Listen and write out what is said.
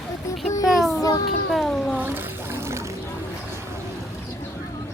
Che bello, che bello.